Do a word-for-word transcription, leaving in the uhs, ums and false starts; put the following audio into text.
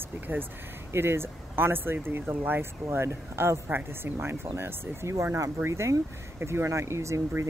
because it is honestly the, the lifeblood of practicing mindfulness. If you are not breathing, if you are not using breathing